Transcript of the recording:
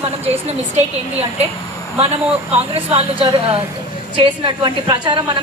మనం చేసిన మిస్టేక్ ఏంటి అంటే, మనము కాంగ్రెస్ వాళ్ళు చేసినటువంటి ప్రచారం మనం.